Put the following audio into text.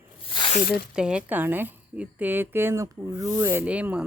ഇതൊരു തേക്കാണ്. ഈ തേക്കേന്ന് പുഴു ഇലയും.